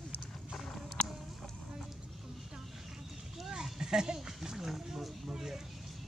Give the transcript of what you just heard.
មើលវា។